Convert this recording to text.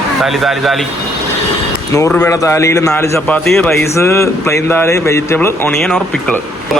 Thali thali thali. 100 രൂപയുടെ താലിയിൽ 4 chapati, rice, plain thali, vegetable, onion or pickle.